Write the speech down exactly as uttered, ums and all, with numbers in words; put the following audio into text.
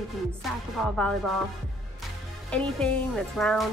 You can use soccer ball, volleyball, anything that's round.